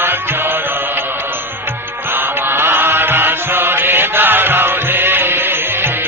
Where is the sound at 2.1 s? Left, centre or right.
Right.